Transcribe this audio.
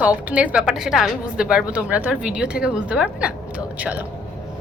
Softness ব্যাপারটা সেটা আমি বুঝতে পারবো, তোমরা তো আর ভিডিও থেকে বুঝতে পারবে না। তো চলো।